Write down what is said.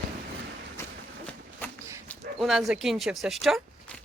У нас закінчився що?